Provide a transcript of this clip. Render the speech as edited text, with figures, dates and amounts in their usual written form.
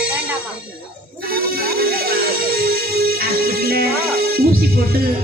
ஹாஸ்பிட்டல்ல ஊசி போட்டு.